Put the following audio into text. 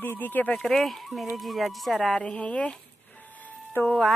दीदी के बकरे मेरे जीजाजी चरा रहे हैं ये। तो।